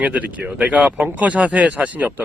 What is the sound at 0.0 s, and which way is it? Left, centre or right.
Speech, centre.